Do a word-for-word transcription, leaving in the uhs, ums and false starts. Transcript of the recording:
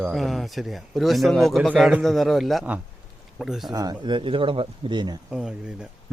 ആ, ശരിയാ. ഒരു വശം നോക്കുമ്പോൾ കാണുന്ന നിറമല്ല ആ ഒരു വശം. ആ ഇത് ഇതിവിടെ ഗ്രീന്. ആ, ഗ്രീന്.